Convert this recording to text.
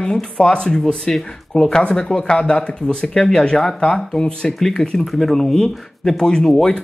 Muito fácil de você colocar, você vai colocar a data que você quer viajar, tá? Então você clica aqui no primeiro no 1, depois no 8.